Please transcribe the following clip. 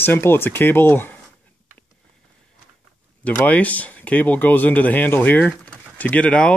Simple, it's a cable device. Cable goes into the handle here. To get it out,